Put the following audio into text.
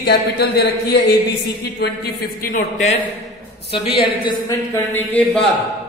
Capital दे रखी है ABC की 20, 15 और 10। सभी एडजस्टमेंट करने के बाद।